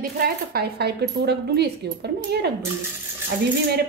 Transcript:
दिख रहा है तो 5 5 के 2 रख दूंगी, इसके ऊपर मैं ये रख दूंगी। अभी भी मेरे।